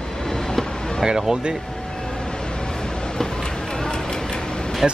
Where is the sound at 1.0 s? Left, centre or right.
Centre.